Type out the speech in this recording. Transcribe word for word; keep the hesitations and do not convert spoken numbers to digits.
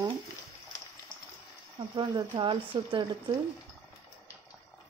அப்புறம் இந்த தால்சத்தை எடுத்து.